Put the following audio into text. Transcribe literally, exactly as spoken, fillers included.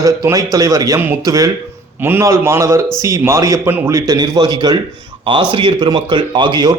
துணைத் தலைவர் எம் முத்துவேல், முன்னாள் மாணவர் சி மாரியப்பன் உள்ளிட்ட நிர்வாகிகள், ஆசிரியர் பெருமக்கள் ஆகியோர்.